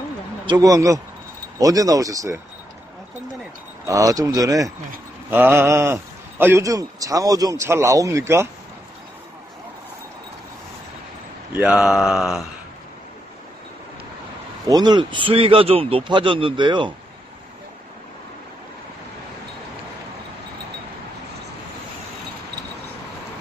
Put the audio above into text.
조그만 거? 언제 나오셨어요? 아, 좀 전에. 아, 좀 전에? 네. 요즘 장어 좀 잘 나옵니까? 이야. 오늘 수위가 좀 높아졌는데요.